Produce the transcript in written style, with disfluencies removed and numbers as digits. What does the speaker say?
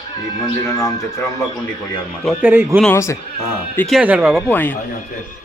એ મંદિરનું નામ છે ત્રંબા કુંડી ખોડિયાર માતા. તો અત્યારે એ ગુનો હશે. હા. એ ક્યાં ઝાડવા બાપુ અહીંયા? અહીંયા છે.